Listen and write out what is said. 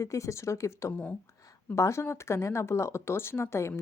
Тисяч років тому бажана тканина була оточена таємницею.